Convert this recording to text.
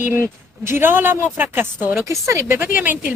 Girolamo Fracastoro, che sarebbe praticamente il